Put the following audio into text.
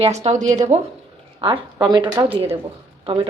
পেঁয়াজটাও দিয়ে দেবো আর টমেটোটাও দিয়ে দেবো। টমেটো।